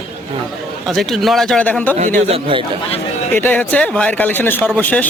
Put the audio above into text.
আচ্ছা, একটু নড়াচড়া দেখান তো। যিনি আছেন। ভাই, এটা। এটাই হচ্ছে ভাইয়ের কালেকশনের সর্বশেষ।